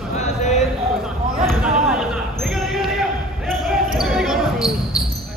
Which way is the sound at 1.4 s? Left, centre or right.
Centre.